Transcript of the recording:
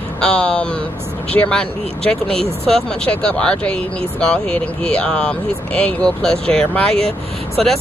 Jacob needs his 12-month checkup. RJ needs to go ahead and get his annual plus Jeremiah. So that's